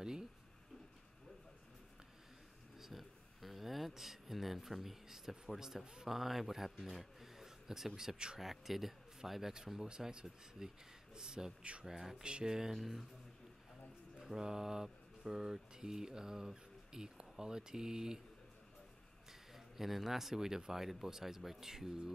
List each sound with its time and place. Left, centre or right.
2.8 s a sound: centre
5.6 s speech: centre
8.4 s speech: centre
9.8 s speech: centre
12.2 s speech: right
12.7 s speech: centre
14.2 s speech: centre
19.5 s speech: centre